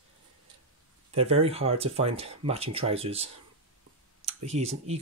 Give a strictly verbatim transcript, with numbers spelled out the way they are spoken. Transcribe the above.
They're very hard to find matching trousers, but he is an